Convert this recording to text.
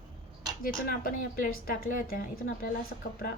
जिथून आपण या प्लेट्स टाकल्या होत्या इथून आपल्याला असा कपडा.